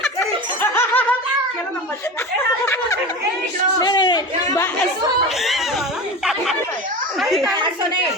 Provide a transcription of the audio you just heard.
नाही, नाही, नाही. बस. असं नाही.